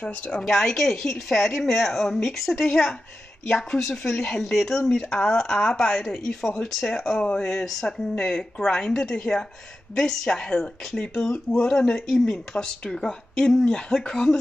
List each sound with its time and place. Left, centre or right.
0.0 s a woman's voice: left
0.4 s speech: centre